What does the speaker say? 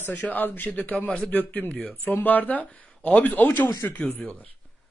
Şöyle az bir şey döken varsa döktüm diyor. Sonbaharda abi biz avuç avuç döküyoruz diyorlar.